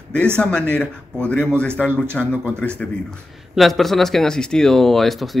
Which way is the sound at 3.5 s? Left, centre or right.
Centre.